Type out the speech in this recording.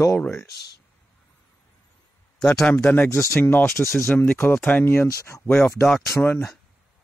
Stories. That time then existing Gnosticism, Nicolaitanians way of doctrine.